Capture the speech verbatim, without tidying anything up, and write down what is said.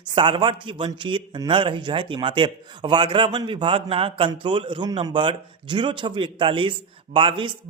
સારવારથી વંચિત ન રહી જાય તે માટે વાગરા વન વિભાગના control room number zero છવ્વીસ એકતાલીસ બાવીસ.